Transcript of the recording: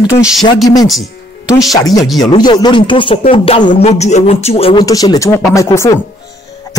Tó ń ṣe argument, tó ń ṣàríyànjiyàn lórí tó sọ pé ó dá wọn lójú. Ẹ̀wọ̀n tó ṣẹlẹ̀ tí wọ́n pa microphone.